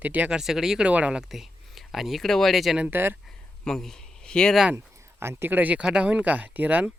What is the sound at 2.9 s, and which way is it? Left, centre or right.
Speech, right.